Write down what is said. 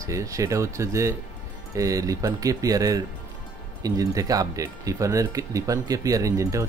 সেটা হচ্ছে যে লিফান কেপিআরের ইঞ্জিন থেকে আপডেট। লিফান কেপিআর ইঞ্জিনটা।